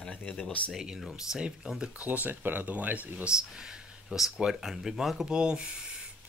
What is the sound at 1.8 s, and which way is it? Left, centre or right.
Speech, right.